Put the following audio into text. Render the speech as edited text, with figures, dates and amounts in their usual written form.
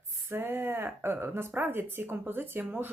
Це насправді ці композиції можуть.